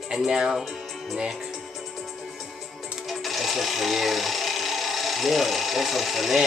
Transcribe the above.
And now, Nick, this one's for you. Really, this one's for Nick.